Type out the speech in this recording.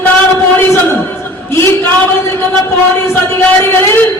എന്താണ് പോലീസ് എന്ന്. ഈ കാവൽ നിൽക്കുന്ന പോലീസ് അധികാരികളിൽ.